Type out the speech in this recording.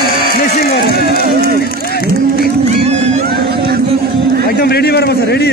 Placing गर्नु एकदम ready भएर बस्छ, रेडी।